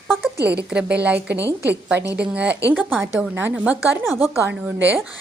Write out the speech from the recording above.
பக்கத்தில் இருக்கிற பெல் ஐக்கனையும் கிளிக் பண்ணிடுங்க. எங்கே பார்த்தோன்னா நம்ம கருணாவை காணோன்னு.